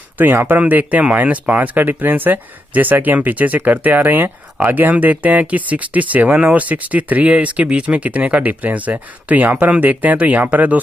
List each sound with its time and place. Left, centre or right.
0.2 s speech: right